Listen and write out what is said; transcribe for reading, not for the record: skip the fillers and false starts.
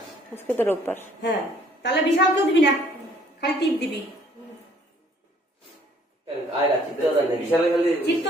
আজকে তো রোববার। হ্যাঁ, তাহলে বিশালকেও দিবি না, খালি টিপ দিবি। আয়রা চিত্ত। বিশালে খালি। চিত্ত।